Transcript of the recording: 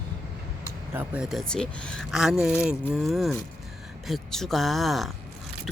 뭐라고 해야 되지? 안에 있는 배추가.